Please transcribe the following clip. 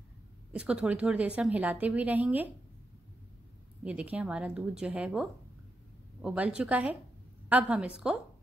इसको थोड़ी थोड़ी देर से हम हिलाते भी रहेंगे। ये देखिए हमारा दूध जो है वो उबल चुका है। अब हम इसको